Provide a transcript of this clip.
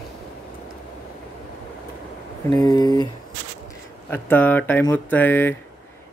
आणि आत्ता टाईम होत आहे.